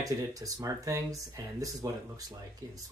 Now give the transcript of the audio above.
Connected it to SmartThings, and this is what it looks like in